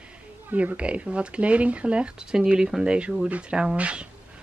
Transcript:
Hier heb ik even wat kleding gelegd. Wat vinden jullie van deze hoodie trouwens?